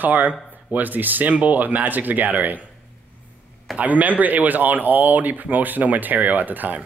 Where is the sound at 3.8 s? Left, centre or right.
Right.